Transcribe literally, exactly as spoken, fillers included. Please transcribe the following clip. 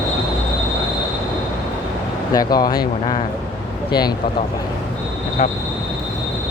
แล้วก็ให้หัวหน้าแจ้งต่อๆไป นะครับ